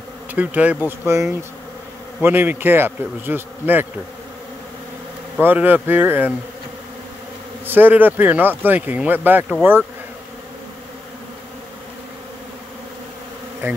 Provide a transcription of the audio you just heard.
2 tablespoons. Wasn't even capped, it was just nectar. Brought it up here and set it up here, not thinking. Went back to work. And